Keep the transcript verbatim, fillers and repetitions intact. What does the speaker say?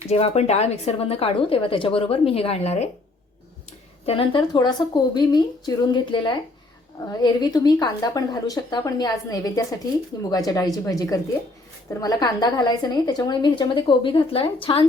जेव्हा आपण डाळ मिक्सरमधनं काढू तेव्हा त्याच्याबरोबर मी हे घालणार आहे. त्यानंतर थोडासा कोबी मी चिरून घेतलेला आहे. एरवी तुम्ही कांदा पण घालू शकता, पण मी आज नैवेद्यासाठी ही मुगाच्या डाळीची भजी करते, तर मला कांदा घालायचा नाही, त्याच्यामुळे मी ह्याच्यामध्ये कोबी घातला आहे. छान.